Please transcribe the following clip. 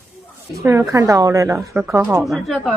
这是看刀来了，说可好了。这刀。